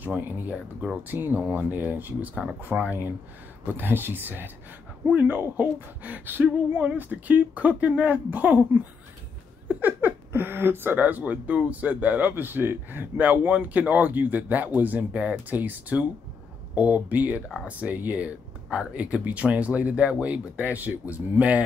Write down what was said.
Joint, and he had the girl Tina on there, and she was kind of crying. But then she said, "We know Hope, she will want us to keep cooking that bum." So that's what dude said that other shit. Now, one can argue that that was in bad taste too, albeit I say, yeah, it could be translated that way, but that shit was mad.